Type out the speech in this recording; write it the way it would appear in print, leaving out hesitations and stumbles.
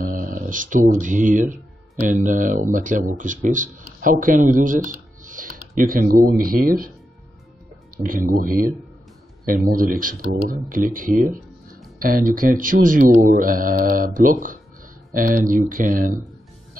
Stored here in MATLAB workspace. How can we do this? You can go in here, you can go here in Model Explorer, click here, and you can choose your block, and you can